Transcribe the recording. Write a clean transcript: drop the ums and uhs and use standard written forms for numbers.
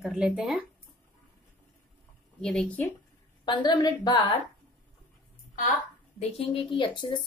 कर लेते हैं। ये देखिए 15 मिनट बाद आप देखेंगे कि अच्छे से।